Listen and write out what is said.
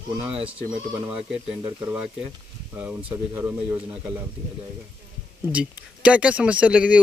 पुनः एस्टीमेट बनवा के टेंडर करवा के उन सभी घरों में योजना का लाभ दिया जाएगा। जी, क्या क्या समस्या लग रही है?